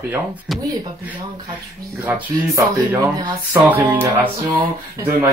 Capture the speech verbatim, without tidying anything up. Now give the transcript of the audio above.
Payant. Oui, et pas payant, gratuit. Gratuit, pas payant, sans rémunération, de